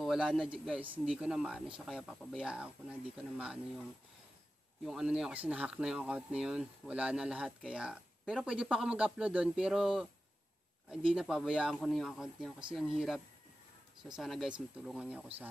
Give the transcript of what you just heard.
Wala na guys, hindi ko na maano siya, kaya papabayaan ko na, hindi ko na maano yung ano na yun kasi na-hack na yung account na yun. Wala na lahat, kaya pero pwede pa ako mag-upload doon, pero hindi na, pabayaan ko na yung account niya kasi ang hirap. So sana guys, matulungan niyo ako sa